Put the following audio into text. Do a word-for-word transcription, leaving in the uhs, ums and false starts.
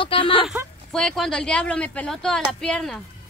Cama, fue cuando el diablo me peló toda la pierna.